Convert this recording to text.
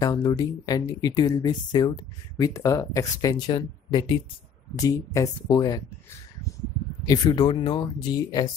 Downloading, and it will be saved with a extension that is GSON. If you don't know GSON,